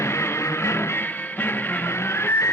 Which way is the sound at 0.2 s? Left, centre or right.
Left.